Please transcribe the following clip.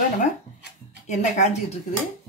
நம்ம எண்ணெய் காஞ்சிக்கிட்டு இருக்குது.